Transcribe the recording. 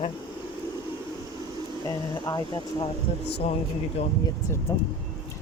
Aidat vardı. Son günüydü, onu yatırdım.